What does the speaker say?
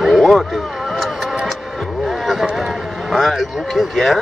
Oh, I looking, yeah.